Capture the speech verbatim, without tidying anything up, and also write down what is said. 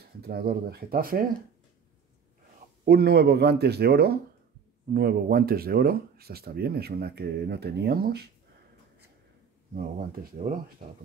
Entrenador del Getafe. Un nuevo guantes de oro. Un nuevo guantes de oro. Esta está bien, es una que no teníamos. Nuevo guantes de oro. Esta la